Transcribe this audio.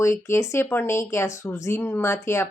કોઈ કહેશે પણ નહીં કે આ સૂજીમાંથી.